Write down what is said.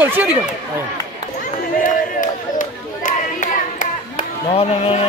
Gol, sí o di gol. No, no, no, no.